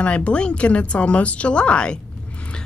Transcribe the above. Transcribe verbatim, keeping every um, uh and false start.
I blink and it's almost July.